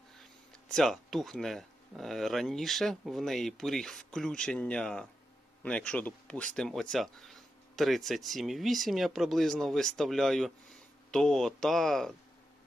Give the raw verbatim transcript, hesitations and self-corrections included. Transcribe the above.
Ця тухне е, раніше, в неї поріг включення, ну, якщо, допустимо, оця тридцять сім і вісім я приблизно виставляю, то та.